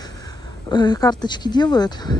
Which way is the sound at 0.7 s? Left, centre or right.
Centre.